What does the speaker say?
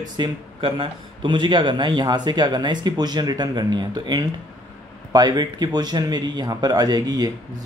Same करना है। तो मुझे क्या करना है, यहाँ से क्या करना है, इसकी पोजीशन रिटर्न करनी है। तो इंट पाइवट की पोजीशन मेरी यहाँ पर आ जाएगी ये।